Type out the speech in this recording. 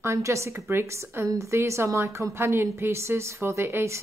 I'm Jessica Briggs and these are my companion pieces for the